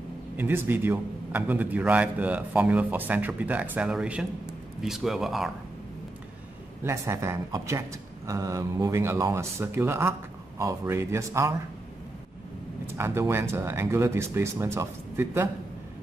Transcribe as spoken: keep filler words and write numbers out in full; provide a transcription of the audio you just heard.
In this video, I'm going to derive the formula for centripetal acceleration, v squared over r. Let's have an object uh, moving along a circular arc of radius r. It underwent an angular displacement of theta.